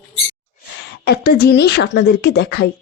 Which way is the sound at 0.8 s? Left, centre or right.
Left.